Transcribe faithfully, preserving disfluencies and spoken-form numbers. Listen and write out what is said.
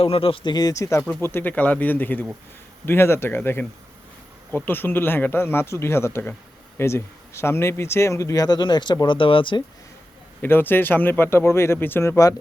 ওনা টপস দেখিয়ে দিচ্ছি, তারপর প্রত্যেকটা কালার ডিজাইন দেখিয়ে দেবো। দুই হাজার টাকা। দেখেন কত সুন্দর লেহেঙ্গাটা, মাত্র দুই হাজার টাকা। এই যে সামনে পিছে, এমনকি দুই হাতার জন্য এক্সট্রা বর্ডার দেওয়া আছে। এটা হচ্ছে সামনের পার্টটা পড়বে, এটা পিছনের পার্ট।